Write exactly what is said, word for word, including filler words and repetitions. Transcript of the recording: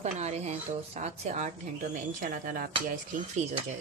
बना रहे हैं तो सात से आठ घंटों में इंशाअल्लाह ताला आपकी ice cream freeze हो जाएगी।